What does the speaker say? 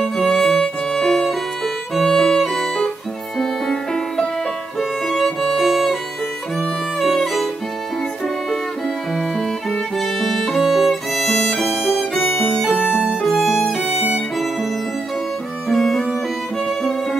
(no speech)